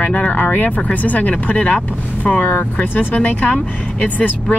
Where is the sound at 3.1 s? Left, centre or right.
Left.